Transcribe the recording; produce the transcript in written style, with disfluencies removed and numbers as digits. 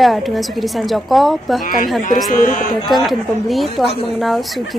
Dengan Sugiri Sancoko, bahkan hampir seluruh pedagang dan pembeli telah mengenal Sugi